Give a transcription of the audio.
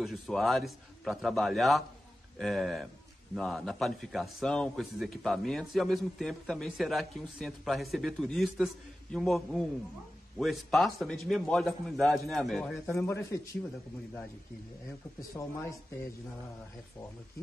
De Soares para trabalhar na panificação, com esses equipamentos, e ao mesmo tempo também será aqui um centro para receber turistas e um espaço também de memória da comunidade, né, Américo? Correto, a memória efetiva da comunidade aqui, né? É o que o pessoal mais pede na reforma aqui.